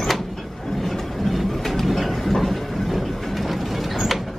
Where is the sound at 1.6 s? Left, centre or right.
Centre.